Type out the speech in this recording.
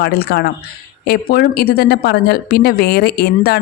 കാണാം. എപ്പോഴും ഇത് തന്നെ പറഞ്ഞാൽ പിന്നെ വേറെ എന്താണ്?